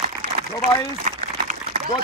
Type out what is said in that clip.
दो 22 दो।